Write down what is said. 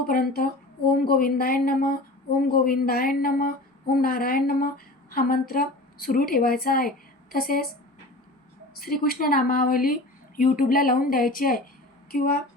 तोपर्यंत ओम गोविंदाय नम, ओम गोविंदाय नम, ओम नारायण नम हा मंत्र सुरू ठेवायचा आहे. तसेच श्रीकृष्ण नामावली यूट्यूबला लावून द्यायची आहे किंवा.